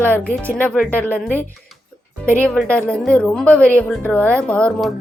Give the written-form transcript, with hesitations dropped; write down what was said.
இருக்குது. சின்ன ஃபில்டர்லேருந்து பெரிய ஃபில்டர்லேருந்து ரொம்ப பெரிய ஃபில்டர் வர பவர் மோட்டர்.